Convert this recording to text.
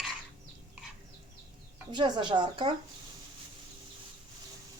Вже зажарка.